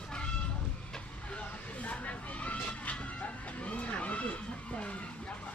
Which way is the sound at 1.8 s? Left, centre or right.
Left.